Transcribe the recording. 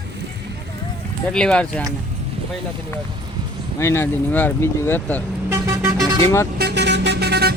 કેટલી વાર છે આને? મહિનાની વાર. મહિના દીની વાર, બીજું વેતર. અને કિંમત?